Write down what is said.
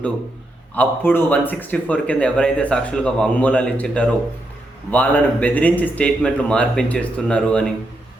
అప్పుడు 164 కింద ఎవరైతే సాక్షులుగా వాంగ్మూలాలు ఇచ్చింటారో వాళ్ళను బెదిరించి స్టేట్మెంట్లు మార్పించేస్తున్నారు అని.